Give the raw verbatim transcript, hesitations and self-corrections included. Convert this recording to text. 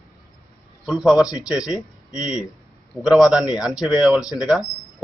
Full powers ఇచ్చేసి ఈ ఉగ్రవాదాన్ని అణచివేయవలసిందిగా.